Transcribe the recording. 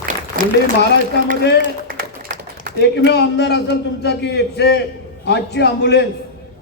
म्हणजे महाराष्ट्रामध्ये एकमेव आमदार असेल तुमचा की 108ची ॲम्ब्युलन्स.